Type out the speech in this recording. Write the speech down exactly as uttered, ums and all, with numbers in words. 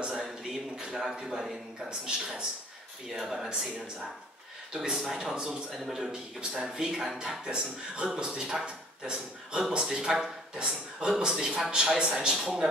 Sein Leben klagt, über den ganzen Stress, wie er beim Erzählen sagt. Du gehst weiter und summst eine Melodie, gibst deinem Weg einen Takt, dessen Rhythmus dich packt, dessen Rhythmus dich packt, dessen Rhythmus dich packt, Scheiße, ein Sprung.